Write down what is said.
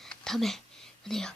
다음에 만나요.